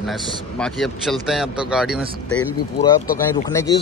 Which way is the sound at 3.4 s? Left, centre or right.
Centre.